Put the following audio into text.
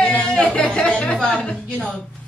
You don't know. And then from, you know,